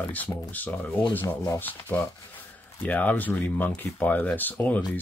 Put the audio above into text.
Small, so all is not lost. But yeah, I was really monkeyed by this. All of these